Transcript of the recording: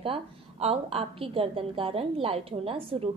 और आपकी गर्दन का रंग लाइट होना शुरू।